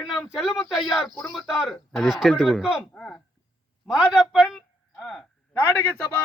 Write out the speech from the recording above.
இன்னும் செல்லமுத்து ஐயார் குடும்பத்தார் லிஸ்ட் எழுத்து கொடுங்க. மாதப்பன் நாடக சபா.